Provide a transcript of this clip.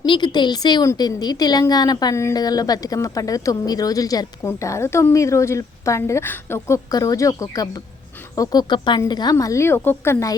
మీకు తెలిసే ఉంటుంది, తెలంగాణ పండుగలో బతుకమ్మ పండుగ 9 రోజులు జరుపుకుంటారు. 9 రోజుల పండుగ ఒక్కొక్క రోజు ఒక్కొక్క పండుగ, మళ్ళీ ఒక్కొక్క.